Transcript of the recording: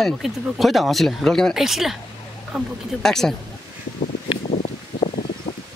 खोइ त हँसिला, roll camera action.